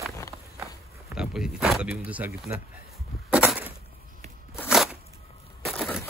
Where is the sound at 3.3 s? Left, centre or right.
Centre.